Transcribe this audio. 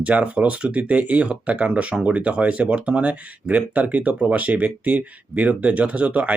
যার ফলশ্রুতিতে এই হত্যাকাণ্ড সংঘটিত হয়েছে। বর্তমানে গ্রেপ্তারকৃত প্রবাসী ব্যক্তির বিরুদ্ধে যথাযথ।